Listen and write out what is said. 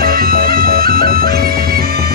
(no speech)